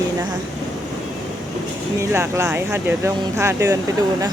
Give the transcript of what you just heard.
นะคะ มีหลากหลายค่ะ เดี๋ยวลองพาเดินไปดูนะคะ